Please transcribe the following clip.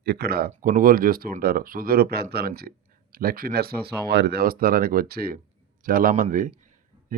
ఇక్కడ కొనుగోలు చేస్తూ ఉంటారు. సుదూర ప్రాంతాల నుంచి లక్ష్మీ నరసింహస్వామి వారి దేవస్థానానికి వచ్చి చాలామంది.